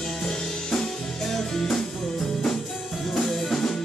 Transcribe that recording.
Every word, your every.